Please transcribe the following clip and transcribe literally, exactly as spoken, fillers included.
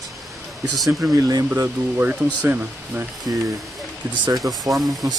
Isso sempre me lembra do Ayrton Senna, né? Que, que de certa forma.